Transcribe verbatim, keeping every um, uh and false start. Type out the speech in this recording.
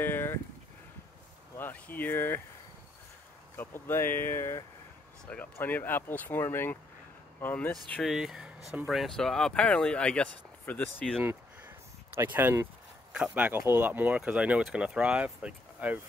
There, a lot here, a couple there. So I got plenty of apples forming on this tree, some branch. So apparently, I guess for this season, I can cut back a whole lot more because I know it's gonna thrive. Like I've